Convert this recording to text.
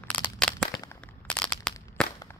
(no speech)